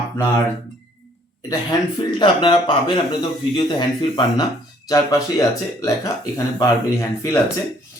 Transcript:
আপনার এটা হ্যান্ডফিলটা আপনারা পাবেন, আপনি তো ভিডিওতে হ্যান্ডফিল পান না, চারপাশেই আছে লেখা, এখানে বারবেরি হ্যান্ডফিল আছে।